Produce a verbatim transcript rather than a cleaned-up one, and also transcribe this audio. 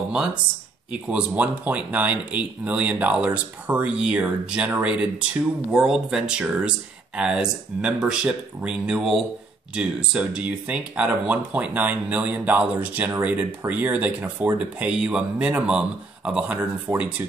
Months equals one point nine eight million dollars per year generated to WorldVentures as membership renewal dues. So do you think out of one point nine million dollars generated per year, they can afford to pay you a minimum of one hundred forty-two